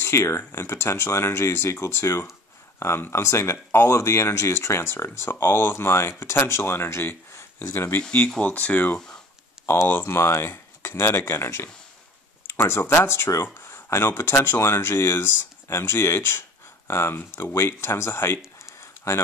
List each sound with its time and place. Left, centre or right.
0.0 s speech: left
8.3 s speech: centre
8.9 s speech: centre
9.7 s speech: left
18.6 s a sound: left